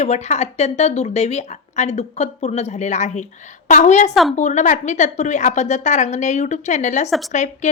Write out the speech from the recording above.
शेवट हा अत्यंत दुर्दैवी आणि दुःखदपूर्ण झालेला आहे. पाहूया संपूर्ण बातमी. तत्पूर्वी आपण जर तारांगण या यूट्यूब चॅनलला सबस्क्राईब केलं.